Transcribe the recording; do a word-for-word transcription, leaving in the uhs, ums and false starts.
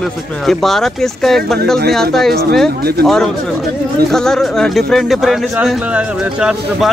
ये बारह पीस का एक बंडल में आता है इसमें, और colour different different इसमें। चार।